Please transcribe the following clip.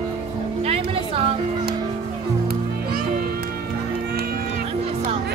Nei, Melissa. Nei, Melissa.